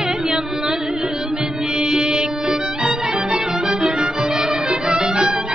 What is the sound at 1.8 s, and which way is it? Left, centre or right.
Music, centre.